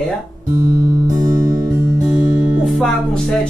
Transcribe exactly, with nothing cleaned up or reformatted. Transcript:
Ré, o Fá com sétima.